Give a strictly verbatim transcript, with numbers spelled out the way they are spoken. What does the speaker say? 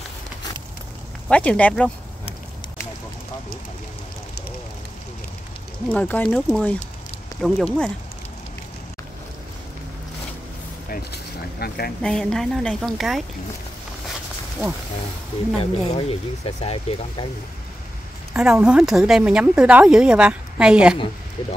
Quá trường đẹp luôn. Mọi người coi nước mưa đụng dũng rồi đó. Đây, đây anh thấy nó đây có con cái. Ủa, à, nó nằm vậy. Xa xa kia có con cái nữa. Ở đâu nó thử đây mà nhắm từ đó dữ vậy ba? Hay vậy.